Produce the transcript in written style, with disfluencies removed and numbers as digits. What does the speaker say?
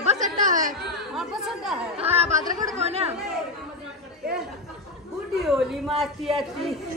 बस अड्डा है। हाँ, बस अड्डा है। हाँ, बहादुरगढ़ कौन है? बूढ़ी होली में आती आती।